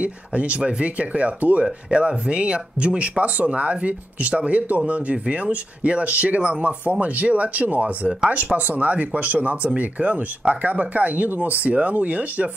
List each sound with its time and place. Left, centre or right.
0.0 s speech: right